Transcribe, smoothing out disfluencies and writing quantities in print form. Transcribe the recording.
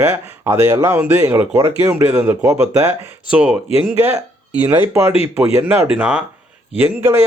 அதையெல்லாம் வந்து எங்களை குறைக்கவே முடியாது அந்த கோபத்தை. ஸோ எங்கள் நிலைப்பாடு இப்போ என்ன அப்படின்னா, எங்களை